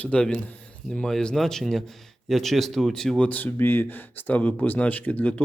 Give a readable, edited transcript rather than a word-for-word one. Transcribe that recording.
Сюди він не має значення. Я чисто оці от собі ставив позначки для того.